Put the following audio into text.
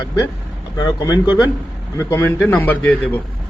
লাগবে আপনারা কমেন্ট করবেন, আমি কমেন্টে নাম্বার দিয়ে দেবো।